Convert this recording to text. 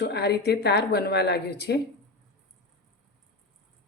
તો આ રીતે તાર બનવા લાગ્યો છે.